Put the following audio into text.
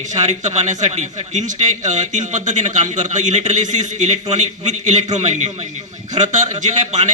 क्षारयुक्त पाण्यासाठी तीन पद्धतीने काम करतं: electrolysis, electronic with electromagnet. खरं तर जे काय पाण्या